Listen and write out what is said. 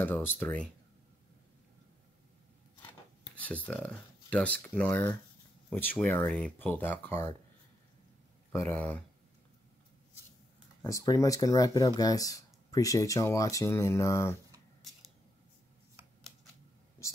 Of those three. This is the Dusknoir, which we already pulled out card. But that's pretty much gonna wrap it up, guys. Appreciate y'all watching, and